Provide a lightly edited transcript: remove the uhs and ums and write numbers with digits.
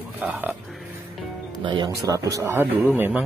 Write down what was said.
AH. Nah, yang 100 AH dulu memang